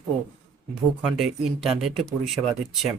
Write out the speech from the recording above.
ও ভূখণ্ডে ইন্টারনেট পরিষেবা দিচ্ছে।